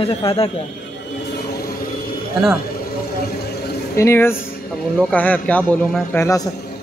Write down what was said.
से फ़ायदा क्या है ना। एनीवेज अब उन लोग का है, अब क्या बोलूँ मैं। पहला।